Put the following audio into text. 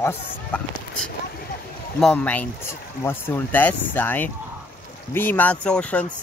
Schlossbad. Moment, was soll das sein? Wie man so schön